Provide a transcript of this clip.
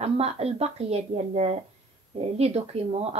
اما البقية ديال les documents.